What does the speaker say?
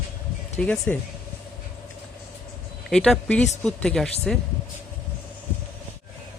ঠিক আছে, এটা পিরিজপুর থেকে আসছে।